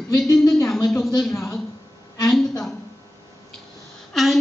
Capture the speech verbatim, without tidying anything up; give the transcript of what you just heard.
Within the gamut of the rag and the tal. And.